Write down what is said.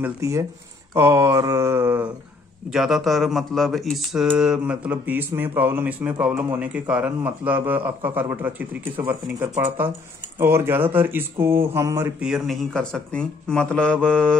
मिलती है। और ज़्यादातर मतलब इस मतलब बेस में प्रॉब्लम, इसमें प्रॉब्लम होने के कारण मतलब आपका कार्बोरेटर अच्छी तरीके से वर्क नहीं कर पाता और ज़्यादातर इसको हम रिपेयर नहीं कर सकते। मतलब।